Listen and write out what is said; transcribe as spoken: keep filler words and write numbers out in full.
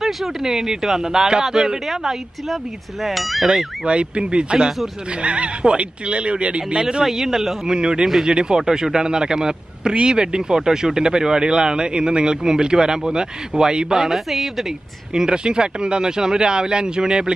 ഷൂട്ടിന് വേണ്ടിയിട്ട് വന്നതാണ്. അത് എവിടെയാ? വൈറ്റില ബീച്ചിലെ. എടേ, Vypin beach. Sorry sorry, Vyttila എവിടെയാണ്? എന്തായാലും ഒരു വഴിയുണ്ടല്ലോ. മുന്നോടിയും ഡിജിയുടെയും ഫോട്ടോഷൂട്ടാണ് നടക്കാൻ പോകുന്നത്. പ്രീ വെഡിങ് ഫോട്ടോഷൂട്ടിന്റെ പരിപാടികളാണ് ഇന്ന് നിങ്ങൾക്ക് മുമ്പിലേക്ക് വരാൻ പോകുന്നത്. വൈബാണ്. Save the date. Interesting factor എന്താണെന്ന് വെച്ചാൽ നമ്മൾ രാവിലെ അഞ്ചു മണിയായപ്പോഴേക്കും.